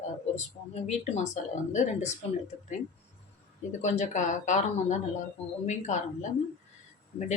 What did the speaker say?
ஒரு ஸ்பூனு, வீட்டு மசாலா வந்து 2 ஸ்பூன் எடுத்துக்கிறேன். இது கொஞ்சம் காரமாக இருந்தால் நல்லாயிருக்கும். ரொம்பவும் காரம் இல்லாமல் மிடில்.